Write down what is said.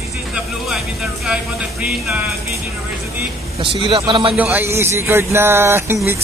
This is the blue, I mean the I'm on the green, Green University. Nasira pa naman yung IEC card na mix.